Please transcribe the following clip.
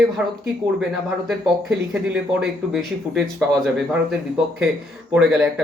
ভারত কি করবে না, ভারতের পক্ষে লিখে দিলে পরে একটু বেশি ফুটেজ পাওয়া যাবে, ভারতের বিপক্ষে পড়ে গেলে একটা।